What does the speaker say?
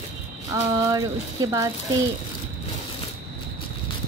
और उसके बाद से।